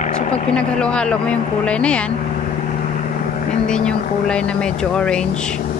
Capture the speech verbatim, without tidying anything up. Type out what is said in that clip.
So, pag pinaghalo-halo mo yung kulay na yan, and then yung kulay na medyo orange.